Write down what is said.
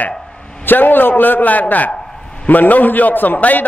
ចឹងលោកលើកឡើងថា មនុស្សយកសម្ដី។